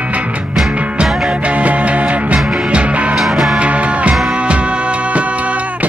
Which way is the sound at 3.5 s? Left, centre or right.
Right.